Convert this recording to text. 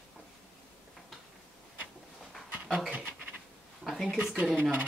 Okay, I think it's good enough.